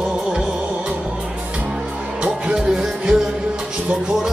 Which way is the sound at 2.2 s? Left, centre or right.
Centre.